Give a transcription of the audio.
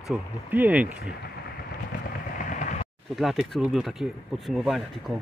Co? No pięknie. To dla tych, co lubią takie podsumowania, tylko.